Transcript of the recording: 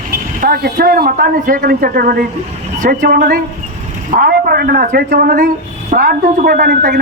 తనకి ఇష్టమైన మతాన్ని స్వీకరించేటటువంటి స్వేచ్ఛ ఉన్నది, భావ ప్రకటన స్వేచ్ఛ ఉన్నది, ప్రార్థించుకోవడానికి తగిన.